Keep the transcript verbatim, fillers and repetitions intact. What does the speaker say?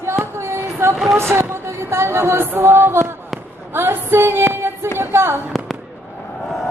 Дякую і запрошуємо до вітального слова Арсенія Яценюка.